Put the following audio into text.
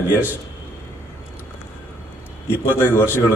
S, 25 ವರ್ಷಗಳ.